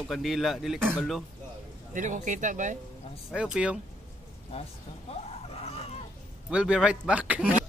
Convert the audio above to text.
Kandila, dili ka balo. Dili ko kita ba? Ayo piyong. We'll be right back.